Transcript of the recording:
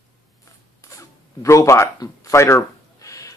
robot fighter.